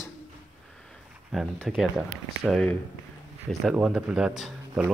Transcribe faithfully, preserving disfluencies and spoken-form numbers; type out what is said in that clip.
And together. So is that wonderful that the Lord